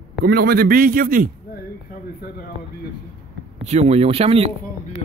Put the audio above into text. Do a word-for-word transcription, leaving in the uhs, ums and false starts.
Kom je nog met een biertje of niet? Nee, ik ga weer verder aan mijn biertje. Jongen, jongen, zijn we niet... Van bier.